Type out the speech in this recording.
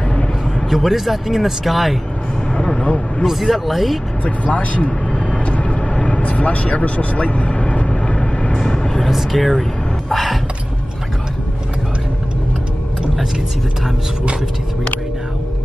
Yo, what is that thing in the sky? I don't know. You see that light? It's like flashing. It's flashing ever so slightly. Yo, that's scary. Oh my god. Oh my god. As you can see, the time is 4:53 right now.